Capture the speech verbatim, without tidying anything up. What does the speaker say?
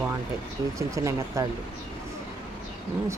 బాగుంటాయి. ఇవి చిన్న చిన్న మెత్తాళ్ళు.